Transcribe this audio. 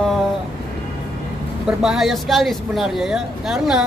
Berbahaya sekali sebenarnya ya, karena